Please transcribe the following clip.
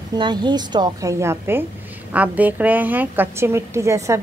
इतना ही स्टॉक है यहाँ पे। आप देख रहे हैं कच्चे मिट्टी जैसा।